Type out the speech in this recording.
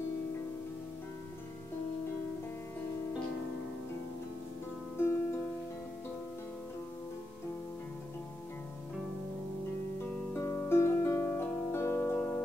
(no speech)